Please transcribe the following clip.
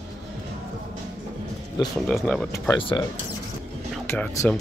This one doesn't have a price tag. Got some